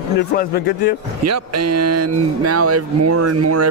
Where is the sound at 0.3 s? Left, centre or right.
Left.